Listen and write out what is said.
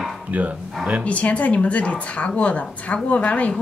Yeah. Then 以前在你们这里查过的，查过完了以后。